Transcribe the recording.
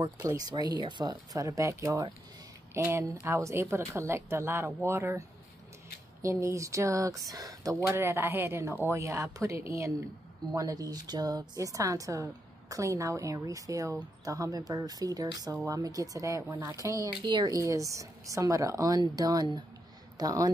Workplace right here for the backyard. And I was able to collect a lot of water in these jugs. The water that I had in the oil, I put it in one of these jugs. It's time to clean out and refill the hummingbird feeder, so I'm gonna get to that when I can. Here is some of the undone.